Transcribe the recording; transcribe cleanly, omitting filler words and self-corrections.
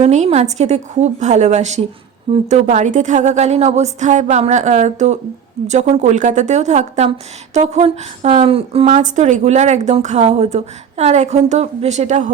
দুজনেই মাছ খেতে খুব ভালোবাসি। তো বাড়িতে থাকাকালীন অবস্থায় বা আমরা তো যখন কলকাতাতেও থাকতাম তখন মাছ তো রেগুলার একদম খাওয়া হতো। আর এখন তো সেটা।